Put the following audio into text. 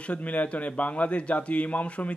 মিলনায়তনে বাংলাদেশ জাতীয় ইমাম সমিতি।